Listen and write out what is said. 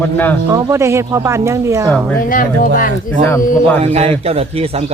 หมดนะ อ๋อ บ่ได้เฮ็ดพ่อบ้านอย่างเดียว ในนามพ่อบ้าน ในนามพ่อบ้าน ว่าไงเจ้าหน้าที่สัง